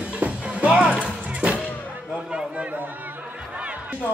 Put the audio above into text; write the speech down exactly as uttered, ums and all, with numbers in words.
One! No, no, no, no.